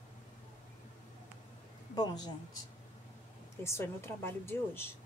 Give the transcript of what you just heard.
Bom, gente, esse foi meu trabalho de hoje.